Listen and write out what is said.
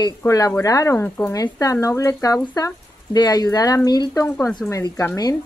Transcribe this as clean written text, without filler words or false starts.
Colaboraron con esta noble causa de ayudar a Milton con su medicamento.